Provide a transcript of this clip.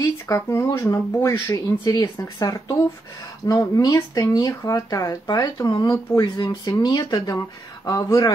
Как можно больше интересных сортов, но места не хватает. Поэтому мы пользуемся методом выращивания.